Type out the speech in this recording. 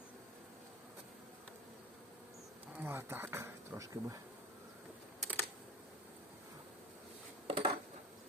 Отак, трошки би.